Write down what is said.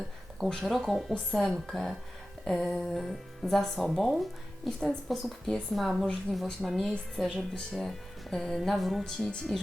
Taką szeroką ósemkę za sobą i w ten sposób pies ma możliwość, ma miejsce, żeby się nawrócić i